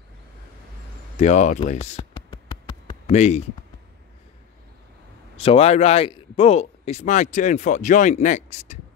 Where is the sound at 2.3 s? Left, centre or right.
Centre.